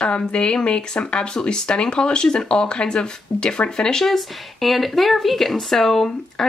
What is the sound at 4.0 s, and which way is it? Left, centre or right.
Speech, centre.